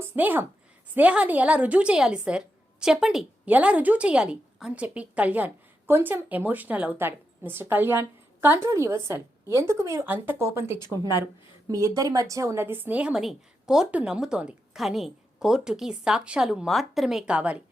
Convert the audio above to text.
స్నేహం. స్నేహాన్ని ఎలా రుజువు చేయాలి సార్? చెప్పండి, ఎలా రుజువు చేయాలి అని చెప్పి కళ్యాణ్ కొంచెం ఎమోషనల్ అవుతాడు. Mister Kalyan, control yourself. ఎందుకు మీరు అంత కోపం తెచ్చుకుంటున్నారు? మీ ఇద్దరి మధ్య ఉన్నది స్నేహమని కోర్టు నమ్ముతోంది. కానీ కోర్టుకి సాక్ష్యాలు మాత్రమే కావాలి.